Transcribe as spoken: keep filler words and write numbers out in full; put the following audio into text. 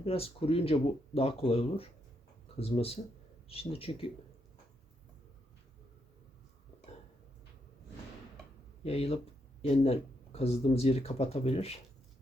Biraz kuruyunca bu daha kolay olur kazıması. Şimdi çünkü yayılıp yeniden kazıdığımız yeri kapatabilir.